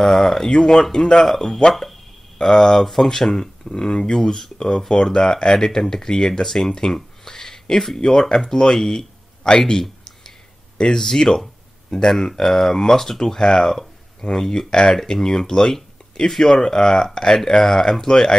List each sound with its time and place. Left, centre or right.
0.0 s speech: centre
4.0 s speech: centre
4.6 s speech: left
9.4 s a sound: left
10.8 s speech: centre
16.5 s speech: left